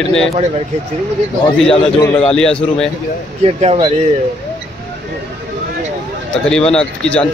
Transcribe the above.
ने बहुत ही ज़्यादा जोर लगा लिया शुरू में। तकरीबन आपकी जान।